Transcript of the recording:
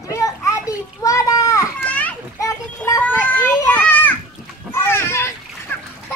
Real Eddie Buddha.